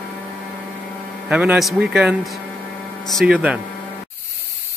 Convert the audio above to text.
Have a nice weekend. See you then.